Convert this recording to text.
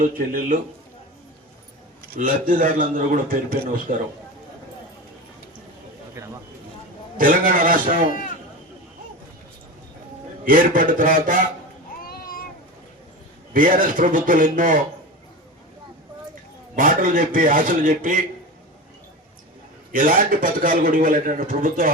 చెల్లెళ్ళు, లబ్ధిదారులందరూ కూడా పేరు పేరు నమస్కారం. తెలంగాణ రాష్ట్రం ఏర్పడిన తర్వాత బీఆర్ఎస్ ప్రభుత్వాలు ఎన్నో మాటలు చెప్పి, ఆశలు చెప్పి ఎలాంటి పథకాలు కూడా ఇవ్వలేనటువంటి ప్రభుత్వం.